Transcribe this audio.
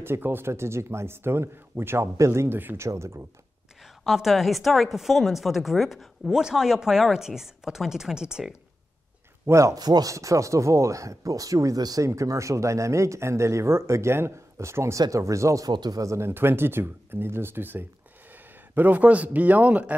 Critical strategic milestone which are building the future of the group. After a historic performance for the group, what are your priorities for 2022? Well, first of all, pursue with the same commercial dynamic and deliver again a strong set of results for 2022, needless to say. But of course, beyond,